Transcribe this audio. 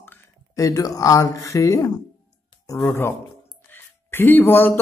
এইটো R3 ৰোধক। V vault.